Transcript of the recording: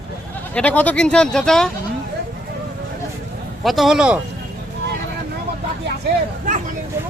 এটা কত কিনছেন চাচা? কত হলো?